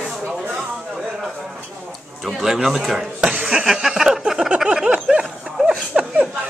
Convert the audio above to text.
Don't blame it on the curry.